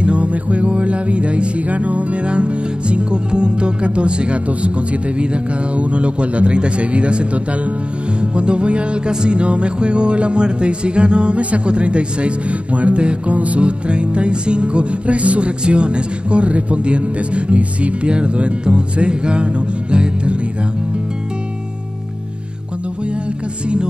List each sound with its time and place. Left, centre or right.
0.0 s music: right
1.7 s speech: right
12.7 s music: right
13.6 s speech: right
15.6 s speech: right